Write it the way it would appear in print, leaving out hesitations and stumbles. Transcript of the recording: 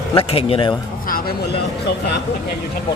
นักแข่งอยู่ไหนวะ ขาวไปหมดแล้วขาว แข่งอยู่ชั้นบน